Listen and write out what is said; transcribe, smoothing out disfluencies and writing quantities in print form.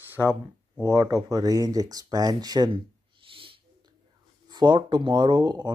Somewhat of a range expansion for tomorrow.